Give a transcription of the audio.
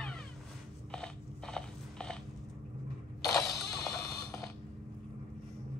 (no speech)